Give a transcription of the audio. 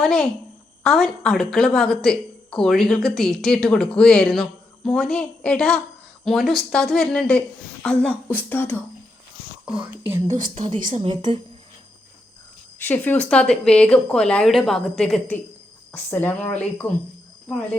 മോനെ, അവൻ അടുക്കള ഭാഗത്ത് കോഴികൾക്ക് തീറ്റയിട്ട് കൊടുക്കുകയായിരുന്നു. മോനെ, എടാ, മോന്റെ ഉസ്താദ് വരുന്നുണ്ട്. അല്ല, ഉസ്താദോ? ഓ, എന്ത് ഉസ്താദ് ഈ സമയത്ത്? ഷെഫി ഉസ്താദ് വേഗം കൊലായുടെ ഭാഗത്തേക്കെത്തി. അസ്സലാമു അലൈക്കും.